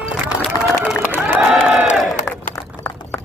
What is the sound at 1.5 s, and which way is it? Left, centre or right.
Crowd, centre.